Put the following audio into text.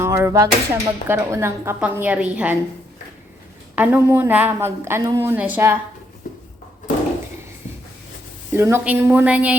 Or bago siya magkaroon ng kapangyarihan, ano muna siya. Lunukin muna niya.